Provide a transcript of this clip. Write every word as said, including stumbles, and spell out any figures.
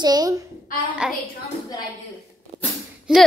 Shane? I don't play drums, but I do. Look.